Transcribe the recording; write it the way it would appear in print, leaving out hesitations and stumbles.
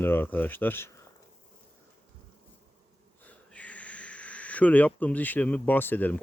Arkadaşlar. Şöyle yaptığımız işlemi bahsedelim.